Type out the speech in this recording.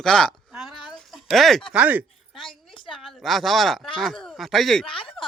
కదా. నాకు రాదు. ఏయ్ కానీ. నాకు ఇంగ్లీష్ రాదు. రా సవారా. ట్రై చేయి. రాదు.